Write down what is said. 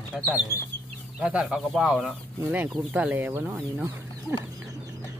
ถ้าสั่นเขาก็บ่เอาเนาะ มื้อแลงคุ้มตาแหลบ่เนาะนี่เนาะ